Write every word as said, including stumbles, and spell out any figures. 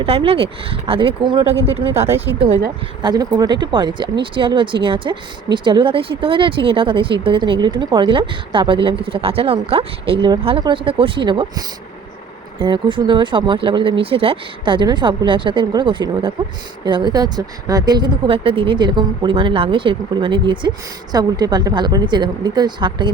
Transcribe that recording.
Time লাগে। আর দেখবে কুমড়োটা কিন্তু একটুখানি তাড়াতাড়ি সিদ্ধ হয়ে যায়, তার জন্য কুমড়োটা একটু পরে দিচ্ছি। আর মিষ্টি আলু আর ঝিঙে আছে, মিষ্টি আলুও তাড়াতাড়ি সিদ্ধ হয়ে যায়, ঝিঙেটাও তাড়াতাড়ি সিদ্ধ হয়ে যায়, তো এগুলো একটু পরে দিলাম। তারপর দিলাম কিছুটা কাঁচা লঙ্কা, এগুলো এবার ভালো করে সাথে কষিয়ে নেবো। খুব সুন্দরভাবে সব মশলাগুলো যাতে মিশে যায় তার জন্য সবগুলো একসাথে এরকম করে কষিয়ে নেবো। দেখো দেখো দেখতে পাচ্ছ, তেল কিন্তু খুব একটা দিইনি, যেরকম পরিমাণে লাগবে সেরকম পরিমাণে দিয়েছি। সব উল্টে পাল্টে ভালো করে নিচে দেখো, দেখতে পাচ্ছ শাকটা।